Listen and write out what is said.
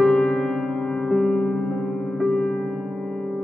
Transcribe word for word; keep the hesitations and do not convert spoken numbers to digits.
(no speech)